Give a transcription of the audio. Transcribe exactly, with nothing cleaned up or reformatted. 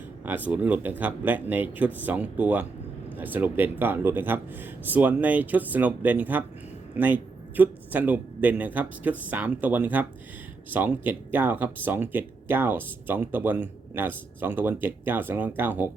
ห้าศูนย์ หลุดนะครับ และในชุด สอง ตัว สรุปเด่นก็หลุดนะครับ ส่วนในชุดสรุปเด่นครับ ในชุดสรุปเด่นนะครับ ชุด สาม ตัวบนครับ สองเจ็ดเก้า ครับ สองเจ็ดเก้า สอง ตัวบนนะสองตัวบนเจ็ดเก้า สอง เก้าหก